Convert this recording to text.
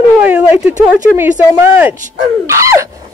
Why you like to torture me so much?